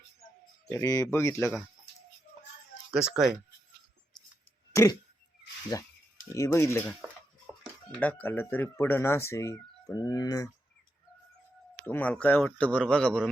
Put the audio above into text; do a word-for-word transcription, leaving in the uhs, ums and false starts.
तरी बघितलं का कसं काय? जा, हे बघितलं का, डाकाला तरी पडन असं. पण तुम्हाला काय वाटतं बरं? बघा बरं.